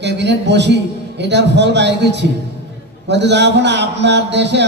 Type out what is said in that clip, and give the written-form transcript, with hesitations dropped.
Cabinet বসি এটার ফল বাইর করছি। কত যখন আপনার দেশে।